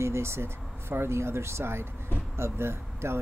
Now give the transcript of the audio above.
They sit far the other side of the dollar.